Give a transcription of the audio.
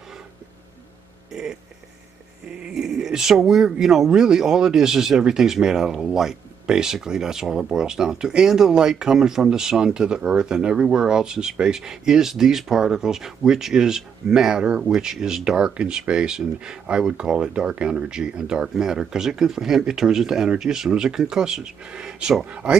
So we're, you know, really all it is is everything's made out of light. Basically, that's all it boils down to. And the light coming from the sun to the earth and everywhere else in space is these particles, which is matter, which is dark in space. And I would call it dark energy and dark matter because it turns into energy as soon as it concusses. So I